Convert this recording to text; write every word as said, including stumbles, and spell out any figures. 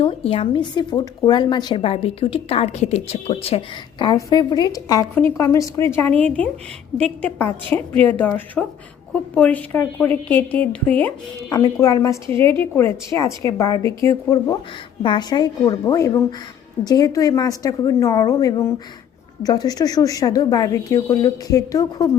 Yummy sea food coral মাছের বারবিকিউটি কার খেতে ইচ্ছে করছে, কার ফেভারিট, এখনই কমেন্টস করে জানিয়ে দিন। দেখতে পাচ্ছেন প্রিয় দর্শক, খুব পরিষ্কার করে কেটে ধুয়ে আমি কোরাল মাছটি রেডি করেছি। আজকে বারবিকিউ করব, বাসায় করব এবং যেহেতু এই মাছটা খুবই নরম এবং যথেষ্ট সুস্বাদু, বারবিকিউ করলেও খেতেও খুব।